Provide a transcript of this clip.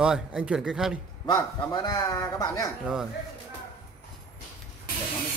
Rồi, anh chuyển cái khác đi. Vâng, cảm ơn các bạn nhé. Rồi.